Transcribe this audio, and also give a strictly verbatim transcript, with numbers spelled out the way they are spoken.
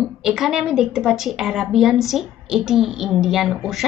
এখানে আমি দেখতে পাচ্ছি অ্যারাবিয়ান সি, এটি ইন্ডিয়ান ওশান।